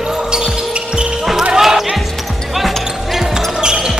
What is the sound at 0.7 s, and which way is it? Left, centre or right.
Basketball bounce, right.